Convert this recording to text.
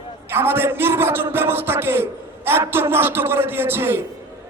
আমাদের নির্বাচন ব্যবস্থাকে একদম নষ্ট করে দিয়েছে।